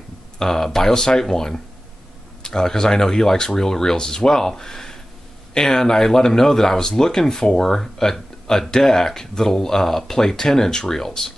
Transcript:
Biosite 1, because I know he likes reel-to-reels as well. And I let him know that I was looking for a deck that'll play 10-inch reels.